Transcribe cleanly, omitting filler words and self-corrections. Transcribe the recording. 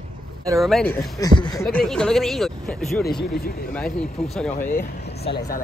At Romania. Look at the eagle, look at the eagle. Shoot it, shoot it, shoot it. Imagine he poops on your head. Sale, sale.